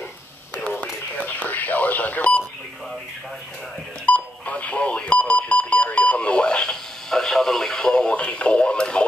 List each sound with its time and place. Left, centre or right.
0.6 s a sound: left
1.1 s radio: left
4.0 s telephone dialing: left